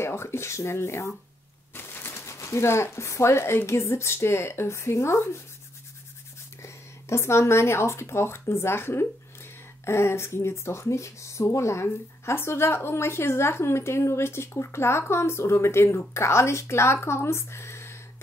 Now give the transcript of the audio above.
Auch ich schnell leer. Wieder voll gesipschte Finger. Das waren meine aufgebrauchten Sachen. Es ging jetzt doch nicht so lang. Hast du da irgendwelche Sachen, mit denen du richtig gut klarkommst oder mit denen du gar nicht klarkommst?